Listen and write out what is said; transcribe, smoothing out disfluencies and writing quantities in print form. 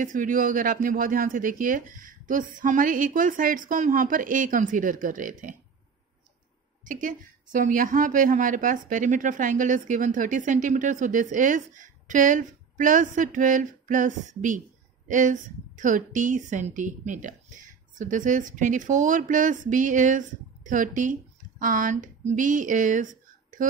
इस वीडियो अगर आपने बहुत ध्यान से देखी है तो हमारी इक्वल साइड्स को हम वहाँ पर ए कंसीडर कर रहे थे, ठीक है। सो हम यहाँ पे हमारे पास perimeter of triangle is given 30 centimetre, so this is 12 plus 12 plus b is 30 centimetre. So this is 24 plus b is 30 and b is